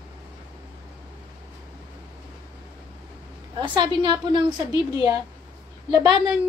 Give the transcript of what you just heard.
Sabi nga po sa Biblia, labanan